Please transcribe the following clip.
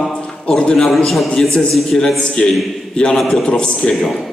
Ordynariusza diecezji kieleckiej Jana Piotrowskiego.